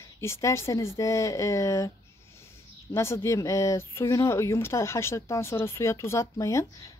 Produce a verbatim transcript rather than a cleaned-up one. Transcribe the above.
İsterseniz de e, nasıl diyeyim, e, suyunu yumurta haşladıktan sonra suya tuz atmayın.